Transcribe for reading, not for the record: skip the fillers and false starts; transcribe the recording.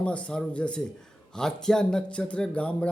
સારું જશે. હાથિયા નક્ષત્ર ગામડા.